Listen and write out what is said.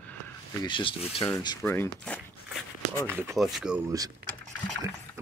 I think it's just a return spring. As far as the clutch goes,